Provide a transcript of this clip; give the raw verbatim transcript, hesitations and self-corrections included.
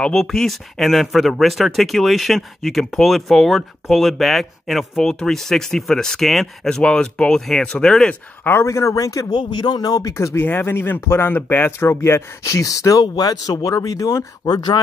Elbow piece, and then for the wrist articulation, you can pull it forward, pull it back, and a full three sixty for the scan, as well as both hands. So there it is. How are we gonna rank it? Well, we don't know because we haven't even put on the bathrobe yet. She's still wet, so what are we doing? We're drying.